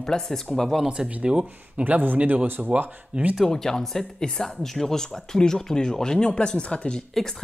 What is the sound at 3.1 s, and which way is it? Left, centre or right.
Speech, right.